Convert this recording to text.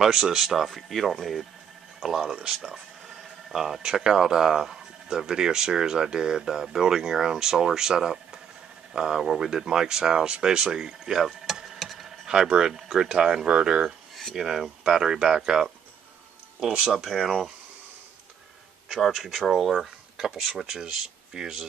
Most of this stuff, you don't need a lot of this stuff. Check out the video series I did, building your own solar setup, where we did Mike's house. Basically, you have hybrid grid tie inverter, you know, battery backup, little sub panel, charge controller, a couple switches, fuses.